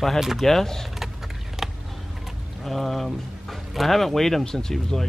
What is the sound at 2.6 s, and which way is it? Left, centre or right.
Speech, centre.